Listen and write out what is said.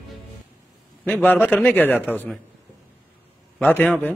नहीं, बार बार करने क्या जाता उसमें, बात यहाँ पे।